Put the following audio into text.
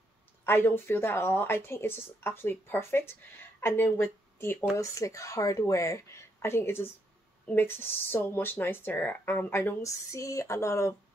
I don't feel that at all. I think it's just absolutely perfect. And then with the Oilslick hardware, I think it just makes it so much nicer. I don't see a lot of